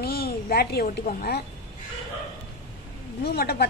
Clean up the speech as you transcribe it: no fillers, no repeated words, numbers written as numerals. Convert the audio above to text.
பேட்டரியை ஒட்டிக்கோங்க. க்ளூ மட்டும்.